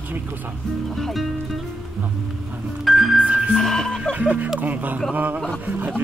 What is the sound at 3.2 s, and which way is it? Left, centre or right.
Music, centre.